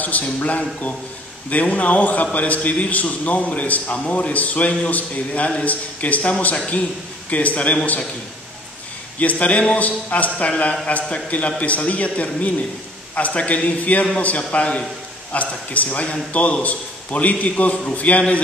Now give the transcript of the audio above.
En blanco de una hoja para escribir sus nombres, amores, sueños e ideales, que estamos aquí, que estaremos aquí. Y estaremos hasta que la pesadilla termine, hasta que el infierno se apague, hasta que se vayan todos, políticos, rufianes.